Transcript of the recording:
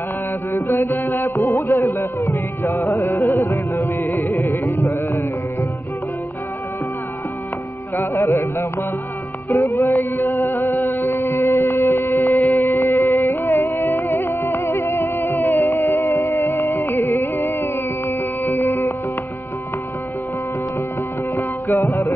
శ్రితజన పూజల విచారణ వేష కారణమా కృపయా.